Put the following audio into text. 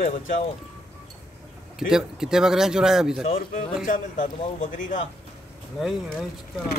बच्चा वो। कितने कितने बकरियां चुराए अभी तक? 100 रुपये में बच्चा मिलता तुम्हारा बकरी का। नहीं नहीं।